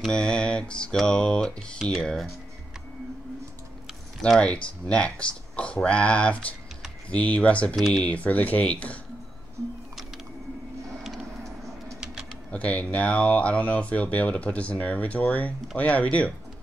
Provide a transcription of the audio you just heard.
Mix go here. Alright, next. Craft the recipe for the cake. Okay, now I don't know if we'll be able to put this in our inventory. Oh yeah, we do.